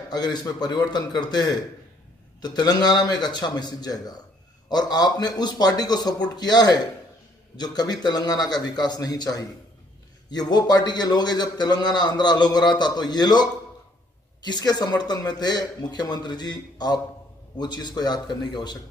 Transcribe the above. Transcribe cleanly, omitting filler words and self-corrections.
अगर इसमें परिवर्तन करते हैं तो तेलंगाना में एक अच्छा मैसेज जाएगा। और आपने उस पार्टी को सपोर्ट किया है जो कभी तेलंगाना का विकास नहीं चाहिए। ये वो पार्टी के लोग हैं, जब तेलंगाना आंध्रा अलग हो रहा था तो ये लोग किसके समर्थन में थे? मुख्यमंत्री जी, आप वो चीज को याद करने की आवश्यकता।